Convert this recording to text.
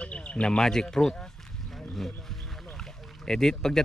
Na magic fruit. Eh di, pagdating